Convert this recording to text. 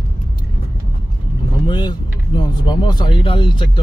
Nos vamos a ir al sector.